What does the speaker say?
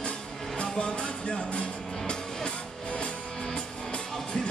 Τα παράθια μου. Αυτή.